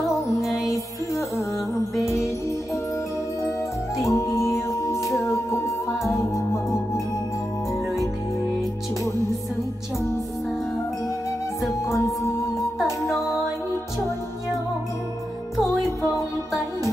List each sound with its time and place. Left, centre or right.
4.0 s music: left
16.1 s music: left